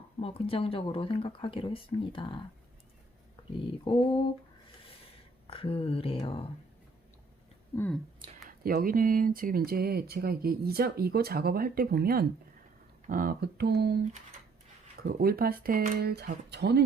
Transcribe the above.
뭐 긍정적으로 생각하기로 했습니다. 그리고 그래요. 여기는 지금 이제 제가 이게 이거 작업을 할 때 보면 보통 그 오일 파스텔 작업, 저는.